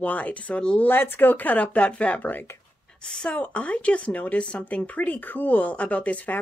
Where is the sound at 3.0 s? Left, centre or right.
Centre.